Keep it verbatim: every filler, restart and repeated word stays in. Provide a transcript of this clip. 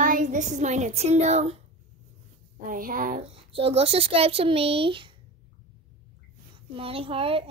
Guys, this is my Nintendo I have. So go subscribe to me, Money Heart.